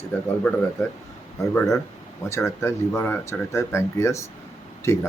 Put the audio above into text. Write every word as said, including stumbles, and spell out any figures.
इधर gall bladder रहता है, गॉल ब्लैडर अच्छा रखता है, लीवर अच्छा रखता है, पैंक्रियास ठीक।